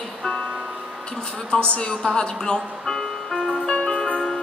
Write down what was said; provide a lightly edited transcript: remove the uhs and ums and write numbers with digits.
Qui me fait penser au paradis blanc.